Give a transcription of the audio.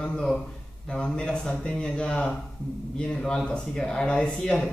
La bandera salteña ya viene en lo alto, así que agradecidas.